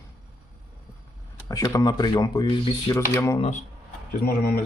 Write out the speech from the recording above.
А що там на прийом по USB-C роз'єму у нас? Чи зможемо ми